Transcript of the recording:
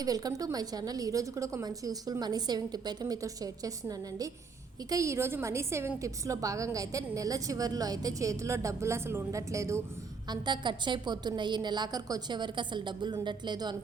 Welcome to my channel. ఈరోజు కూడా ఒక మంచి useful money saving tip అయితే మీతో షేర్ చేస్తున్నానండి. ఇక ఈరోజు మనీ సేవింగ్ టిప్స్లో భాగంగా అయితే నెల చివరిలో అయితే చేతిలో డబ్బులు అసలు ఉండట్లేదు, అంతా ఖర్చు అయిపోతున్నాయి, నెలాఖరికి వచ్చే వరకు అసలు డబ్బులు ఉండట్లేదు.